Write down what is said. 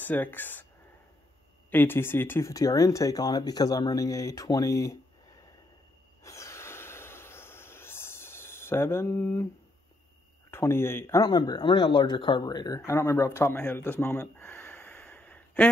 6 ATC T50R intake on it because I'm running a 27, 28. I don't remember. I'm running a larger carburetor. I don't remember off the top of my head at this moment.